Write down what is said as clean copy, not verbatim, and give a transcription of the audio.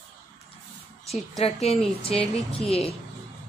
चित्र के नीचे लिखिए।